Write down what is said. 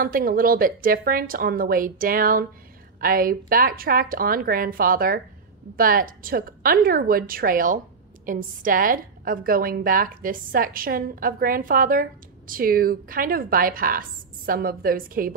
Something a little bit different on the way down. I backtracked on Grandfather, but took Underwood Trail instead of going back this section of Grandfather to kind of bypass some of those cable.